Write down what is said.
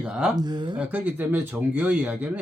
예. 그렇기 때문에 종교 이야기는.